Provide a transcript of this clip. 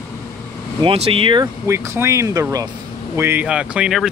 Once a year, we clean the roof. We clean everything.